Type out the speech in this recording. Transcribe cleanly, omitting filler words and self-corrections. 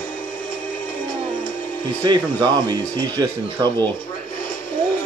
Yeah. He's safe from zombies. He's just in trouble.